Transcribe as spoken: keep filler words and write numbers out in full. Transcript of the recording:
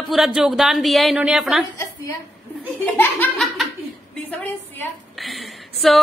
पूरा योगदान दिया है इन्होंने अपना। सो।